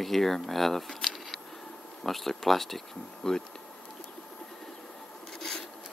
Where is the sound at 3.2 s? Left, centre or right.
Centre.